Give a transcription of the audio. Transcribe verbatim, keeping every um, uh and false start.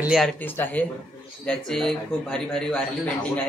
वारली artist आहे, ज्याचे खूप भारी भारी वारली पेंटिंग आहे.